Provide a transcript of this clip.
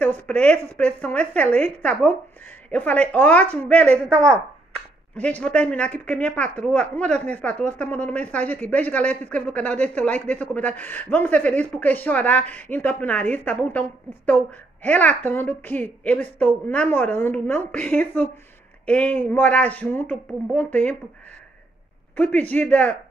Os preços são excelentes, tá bom? Eu falei, ótimo, beleza. Então, ó, gente, vou terminar aqui porque minha patroa, uma das minhas patroas, tá mandando mensagem aqui. Beijo, galera, se inscreva no canal, deixe seu like, deixe seu comentário. Vamos ser felizes porque chorar entope o nariz, tá bom? Então, estou relatando que eu estou namorando, não penso em morar junto por um bom tempo. Fui pedida.